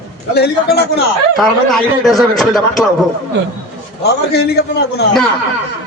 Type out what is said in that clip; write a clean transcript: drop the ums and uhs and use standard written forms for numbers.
তাহলে হেলিকপ্টার লাগবো না? তার মানে আইডা আইডা যাবেন, শরীরটা পাতলা হবো। আবার কি হেলিকপ্টার লাগবো না? না।